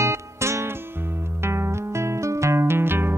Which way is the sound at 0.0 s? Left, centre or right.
Right.